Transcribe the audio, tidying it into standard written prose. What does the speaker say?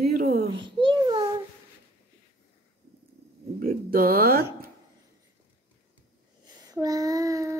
Zero. Zero. Big dot. Wow.